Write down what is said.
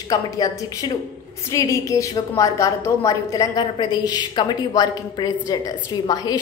Committee అధ్యక్షులు Shri decay Shivakumar గారితో మరియు Telangana Pradesh committee working president Shri Mahesh.